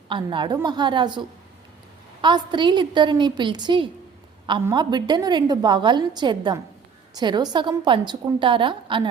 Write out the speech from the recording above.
అన్నాడు మహారాజు. ఆ స్త్రీలిద్దరినీ పిలిచి, అమ్మ, బిడ్డను రెండు భాగాలను చేద్దాం, చెరో సగం పంచుకుంటారా అని.